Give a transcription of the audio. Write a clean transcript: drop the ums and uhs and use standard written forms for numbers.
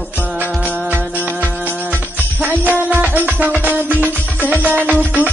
Hanyalah engkau Nabi selalu ku.